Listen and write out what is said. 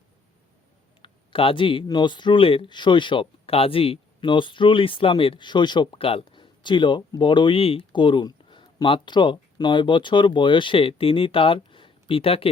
কাজী নজরুলের শৈশব। কাজী নজরুল ইসলামের শৈশবকাল ছিল বড়ই করুণ। মাত্র 9 বছর বয়সে তিনি তার পিতাকে।